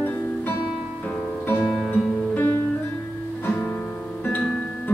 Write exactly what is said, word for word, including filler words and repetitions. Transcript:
(no speech)